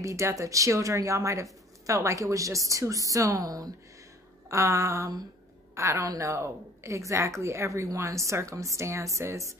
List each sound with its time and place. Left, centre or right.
0.0 s speech: right
4.5 s a woman's voice: right